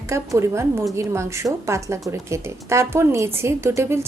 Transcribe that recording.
Cup পরিমাণ মুরগির মাংস পাতলা করে কেটে। তারপর নিয়েছি 2 টেবিল